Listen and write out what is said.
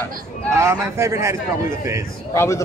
My favorite hat is probably the Fez. Probably the